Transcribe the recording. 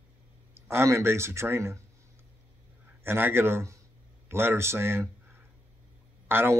I'm in basic training, and I get a letter saying, I don't